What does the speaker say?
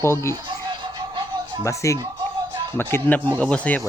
Pogi. Basig makidnap mo Abu Sayyaf.